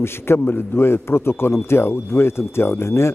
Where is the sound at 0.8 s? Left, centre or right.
Left.